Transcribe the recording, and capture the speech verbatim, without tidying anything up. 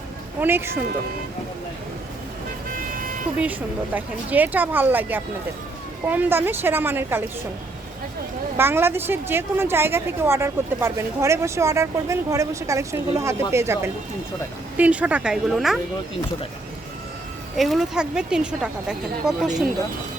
অনেক সুন্দর, খুবই সুন্দর। দেখেন, যেটা ভাল লাগে আপনাদের, কম দামে সেরা মানের কালেকশন। বাংলাদেশের যে কোনো জায়গা থেকে অর্ডার করতে পারবেন। ঘরে বসে অর্ডার করবেন, ঘরে বসে কালেকশনগুলো হাতে পেয়ে যাবেন। তিনশো টাকা। তিনশো টাকা এগুলো না? এগুলো তিনশো টাকা। এগুলো থাকবে তিনশো টাকা। দেখেন কত সুন্দর।